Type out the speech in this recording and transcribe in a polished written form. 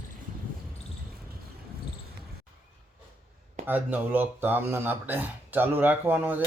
આજનો વ્લોગ તો આમને આપણે ચાલુ રાખવાનો છે.